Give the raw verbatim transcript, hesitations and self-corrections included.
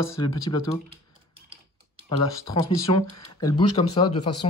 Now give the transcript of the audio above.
C'est le petit plateau. Voilà, transmission, elle bouge comme ça de façon.